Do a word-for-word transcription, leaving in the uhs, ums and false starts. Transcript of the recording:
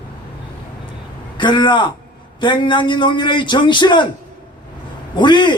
그러나 백남기 농민의 정신은 우리.